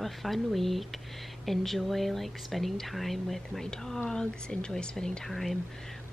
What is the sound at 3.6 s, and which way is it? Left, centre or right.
Speech, centre.